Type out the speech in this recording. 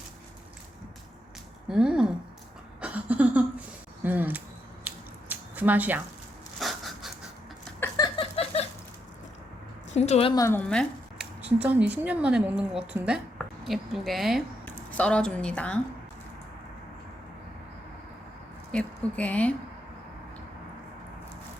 그 맛이야. 진짜 오랜만에 먹네. 진짜 한 20년 만에 먹는 것 같은데? 예쁘게 썰어줍니다. 예쁘게.